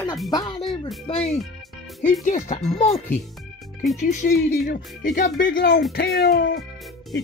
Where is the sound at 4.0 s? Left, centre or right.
Left.